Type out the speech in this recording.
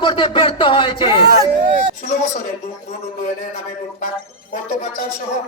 করতে ব্যর্থ হয়েছে। 16 বছরের গুম, খুন, উন্নয়নের নামে লুটপাট, অর্থ পাচার সহ।